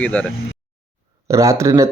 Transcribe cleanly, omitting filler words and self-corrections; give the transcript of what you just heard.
ಹೋಗಿದ್ದಾರೆ. ರಾತ್ರಿನೇ.